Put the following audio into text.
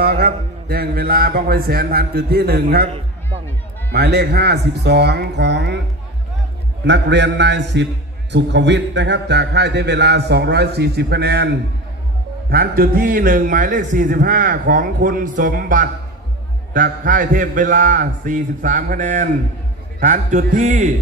ครับแจ้งเวลาบั้งไฟแสนฐานจุดที่1ครับ หมายเลข52ของ นักเรียนนายสิบสุขวิทย์นะครับ จากค่ายเทพเวลา240คะแนน ฐานจุดที่1หมายเลข45ของคุณสมบัติ จากค่ายเทพเวลา43คะแนน ฐานจุดที่